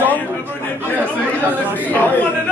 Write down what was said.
Yeah, so he's undefeated.